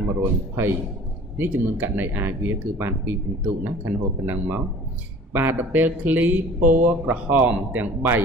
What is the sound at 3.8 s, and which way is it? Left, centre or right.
A man's voice, right.